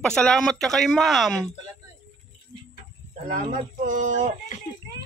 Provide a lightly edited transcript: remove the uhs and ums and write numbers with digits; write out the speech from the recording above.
Pasalamat ka kay ma'am. Salamat po.